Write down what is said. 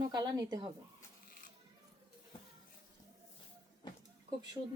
Colour নিতে হবে। খুব সুন্দর।